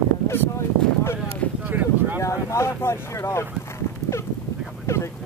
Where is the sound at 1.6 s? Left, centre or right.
Right.